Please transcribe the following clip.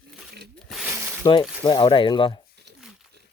หน่วยเอาได้แม่นบ่